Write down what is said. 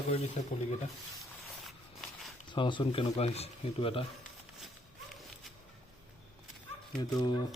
কৰি দিছে পুলিকেইটা। চাওঁচোন কেনেকুৱা হৈছে। এইটো এটা, এইটো।